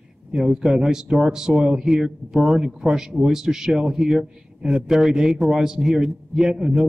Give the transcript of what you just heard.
You know, we've got a nice dark soil here, burned and crushed oyster shell here, and a buried A horizon here, and yet another